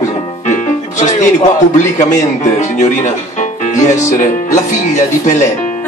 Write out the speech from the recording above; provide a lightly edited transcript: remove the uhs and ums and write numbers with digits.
Sostieni qua pubblicamente, signorina, di essere la figlia di Pelé.